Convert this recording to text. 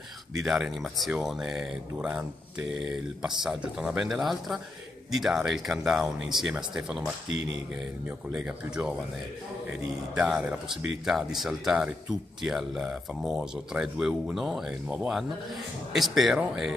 Di dare animazione durante il passaggio tra una band e l'altra, di dare il countdown insieme a Stefano Martini, che è il mio collega più giovane, e di dare la possibilità di saltare tutti al famoso 3, 2, 1, il nuovo anno, e spero, e